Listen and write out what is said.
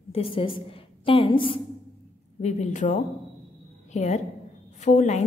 This is tens. We will draw here 4 lines.